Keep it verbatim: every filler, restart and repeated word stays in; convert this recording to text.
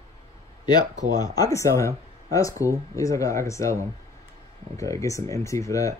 Yep, Kawhi. I can sell him. That's cool. At least I got I can sell him. Okay, get some M T for that.